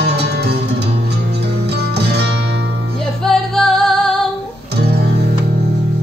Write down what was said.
Y es verdad.